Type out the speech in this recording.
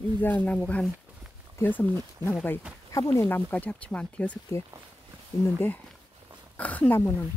유자나무가 한 대여섯 나무가 화분의 나무까지 합치면 한 대여섯 개 있는데 큰 나무는.